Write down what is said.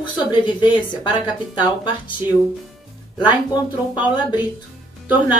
Por sobrevivência, para a capital partiu. Lá encontrou Paula Brito, tornaram.